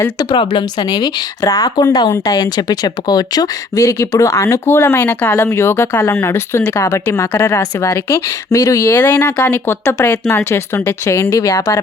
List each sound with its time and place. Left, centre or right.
0.3 s a woman's voice: left
8.9 s speech: left